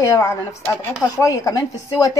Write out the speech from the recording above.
على نفسها، اضغطها شوية كمان في السوا.